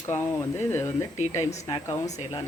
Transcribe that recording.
வந்து இது வந்து டீ டைம் ஸ்நாக்காகவும் செய்யலாம்.